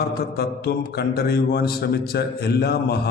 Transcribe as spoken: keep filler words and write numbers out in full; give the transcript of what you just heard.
തത്ത്വം കണ്ടറിയുവാൻ ശ്രമിച്ച എല്ലാ മഹാ.